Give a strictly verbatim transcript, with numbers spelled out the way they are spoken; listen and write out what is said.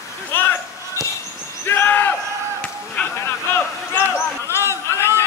One, two, go, go.